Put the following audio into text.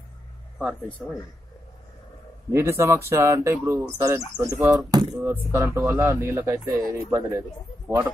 పారదర్శకం అయింది. నీటి సమస్య అంటే ఇప్పుడు సరే 24 అవర్స్ కరెంటు వల్ల నీళ్ళకైతే ఏమి ఇబ్బంది లేదు. వాటర్.